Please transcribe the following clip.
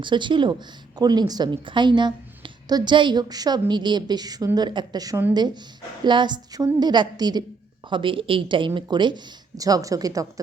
ছিল, cold drinks আমি খাই না। তো যাই হোক, সব মিলিয়ে বেশ সুন্দর একটা সন্ধে, প্লাস সন্ধে রাত্রির হবে এই টাইমে করে ঝকঝকে তকতকে।